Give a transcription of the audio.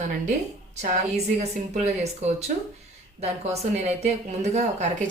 చాలా ఈజీగా సింపుల్గా చేసుకోవచ్చు. దానికోసం నేనైతే ముందుగా ఒక అర కేజీ.